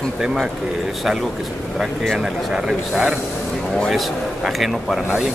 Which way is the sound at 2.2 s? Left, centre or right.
Centre.